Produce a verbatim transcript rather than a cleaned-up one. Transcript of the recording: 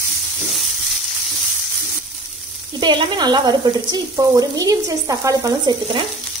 இப்போ எல்லாமே நல்லா வறுபட்டுருச்சு. இப்போ ஒரு மீடியம் சைஸ் தக்காளி பழம் சேர்த்துக்கிறேன்.